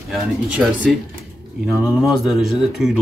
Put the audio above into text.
Yani içerisi inanılmaz derecede tüy dolu.